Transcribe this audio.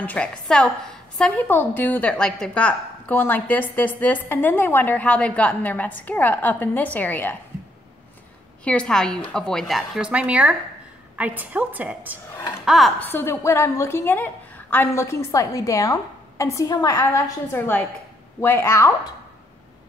Trick. So some people do their, like they've got going like this, this, this, and then they wonder how they've gotten their mascara up in this area. Here's how you avoid that. Here's my mirror. I tilt it up so that when I'm looking at it, I'm looking slightly down, and see how my eyelashes are like way out?